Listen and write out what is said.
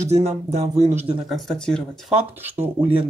Вынуждена констатировать факт, что у Лены